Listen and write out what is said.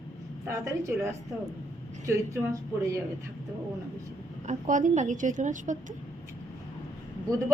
তাড়াতাড়ি চলে আসতে হবে, চৈত্র মাস পড়ে যাবে, থাকতে পারবো না বেশি। আর কদিন বাকি চৈত্র মাস পড়তে? বুধবার।